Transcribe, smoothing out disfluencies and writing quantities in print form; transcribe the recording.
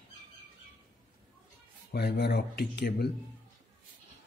Fiber optic cable.